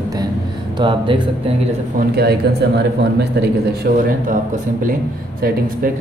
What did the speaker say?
सकते हैं। तो आप देख सकते हैं कि जैसे फ़ोन के आइकन से हमारे फ़ोन में इस तरीके से शो हो रहे हैं। तो आपको सिंपली सेटिंग्स पे।